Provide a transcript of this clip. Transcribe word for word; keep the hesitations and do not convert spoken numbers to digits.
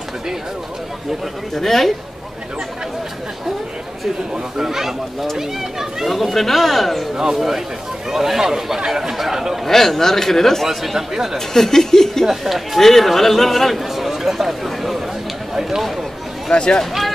¿Tenés ahí? Sí. No compré nada. No, pero ahí te... Eh, nada re generoso. ¿Puedo ser tan piola? Sí, robar al loro algo. Gracias.